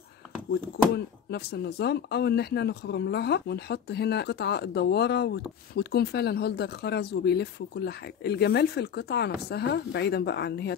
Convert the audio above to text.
وتكون نفس النظام، أو ان إحنا نخرم لها ونحط هنا قطعة الدوارة وتكون فعلا holder خرز وبيلف وكل حاجة. الجمال في القطعة نفسها بعيدا بقى عن ان هي.